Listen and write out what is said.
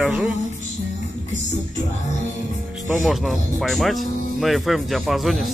Покажу, что можно поймать на FM диапазоне.